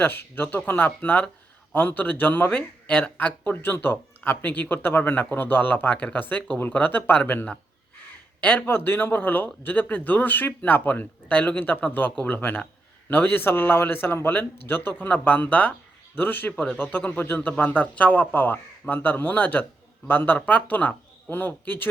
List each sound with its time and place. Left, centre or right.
0.0 s speech: left